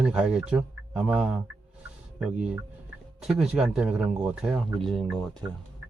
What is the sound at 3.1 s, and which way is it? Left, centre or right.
Speech, centre.